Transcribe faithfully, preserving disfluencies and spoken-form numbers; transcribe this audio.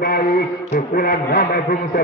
Baik pukulan nomor punggung.